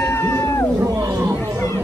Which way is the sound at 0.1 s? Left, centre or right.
Left.